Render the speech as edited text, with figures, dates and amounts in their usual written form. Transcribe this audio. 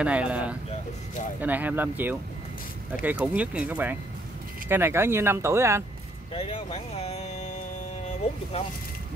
Cái này là cái này 25 triệu. Là cây khủng nhất nè các bạn. Cây này cỡ nhiêu năm tuổi anh? Cây đó khoảng 40 năm.